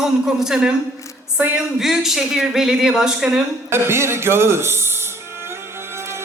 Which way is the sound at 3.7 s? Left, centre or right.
Right.